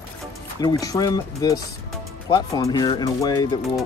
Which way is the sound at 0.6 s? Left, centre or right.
Centre.